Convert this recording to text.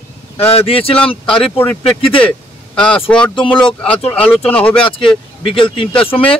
দিয়েছিলাম, তারই পরিপ্রেক্ষিতে সৌহার্দ্যমূলক আলোচনা হবে আজকে বিকেল 3টার সময়।